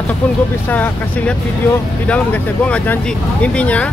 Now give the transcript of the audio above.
Ataupun gue bisa kasih lihat video di dalam guys ya, gue nggak janji. Intinya.